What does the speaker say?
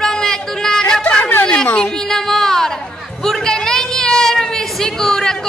Prometo nada pra mulher que me namora, porque nem dinheiro me segura.